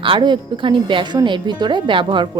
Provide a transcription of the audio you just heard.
আরও একটুখানি বেসন এর ভিতরে ব্যবহার।